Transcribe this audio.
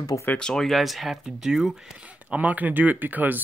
Simple fix. All you guys have to do, I'm not going to do it because